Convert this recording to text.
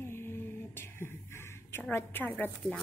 Charot, charot lang.